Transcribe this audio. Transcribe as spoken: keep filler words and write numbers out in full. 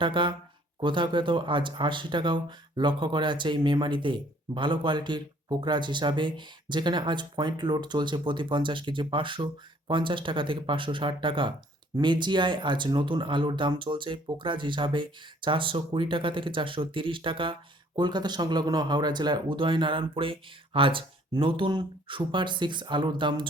টাকা, কোথাও কোথাও আজ আশি টাকাও লক্ষ্য করা যাচ্ছে এই মেমারিতে ভালো কোয়ালিটির পোখরাজ হিসাবে, যেখানে আজ পয়েন্ট লোড চলছে প্রতি পঞ্চাশ কেজি পাঁচশো পঞ্চাশ টাকা থেকে পাঁচশো ষাট টাকা। মেজিয়ায় আজ নতুন আলুর দাম চলছে পোখরাজ হিসাবে চারশো কুড়ি টাকা থেকে চারশো তিরিশ টাকা। কলকাতা সংলগ্ন হাওড়া জেলার উদয়নারায়ণপুরে আজ নতুন সুপার সিক্স আলুর দাম।